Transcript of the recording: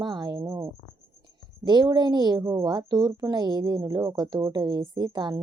ఆయెను. దేవుడైన యెహోవా తూర్పున ఏదెనులో ఒక తోట వేసి తాను.